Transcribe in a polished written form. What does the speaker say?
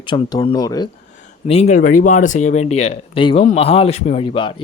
90. நீங்கள் வழிபாடு செய்ய வேண்டிய தெய்வம் மகாலட்சுமி வழிபாடு.